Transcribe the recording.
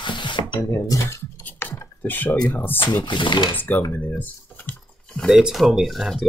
And then to show you how sneaky the U.S. government is, they told me I have to